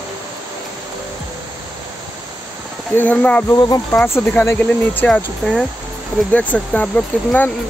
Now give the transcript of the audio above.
ये झरना आप लोगों को हम पास से दिखाने के लिए नीचे आ चुके हैं और देख सकते हैं आप लोग कितना।